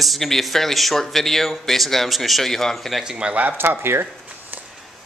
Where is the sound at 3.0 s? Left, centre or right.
Right.